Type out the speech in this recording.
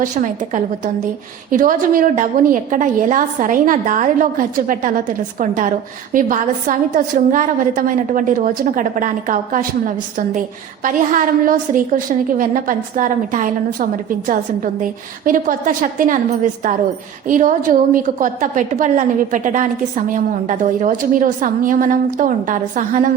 అయితే కలుగుతుంది. ఈరోజు మీరు డబ్బుని ఎక్కడ ఎలా సరైన దారిలో ఖర్చు పెట్టాలో తెలుసుకుంటారు. మీ భాగస్వామితో శృంగారభరితమైనటువంటి రోజును గడపడానికి అవకాశం లభిస్తుంది. పరిహారంలో శ్రీకృష్ణునికి వెన్న, పంచదార మిఠాయిలను సమర్పించాల్సి ఉంటుంది. మీరు కొత్త శక్తిని అనుభవిస్తారు. ఈరోజు మీకు కొత్త పెట్టుబడులు అనేవి పెట్టడానికి సమయం ఉండదు. ఈరోజు మీరు సంయమనంతో ఉంటారు. సహనం.